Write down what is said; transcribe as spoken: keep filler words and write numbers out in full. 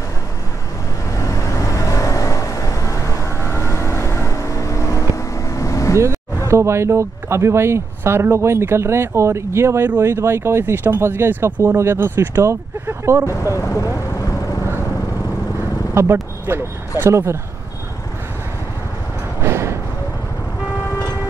तो भाई लोग अभी भाई सारे लोग भाई निकल रहे हैं और ये भाई रोहित भाई का भाई सिस्टम फंस गया, इसका फ़ोन हो गया था स्विच ऑफ। और अब बट चलो चलो फिर।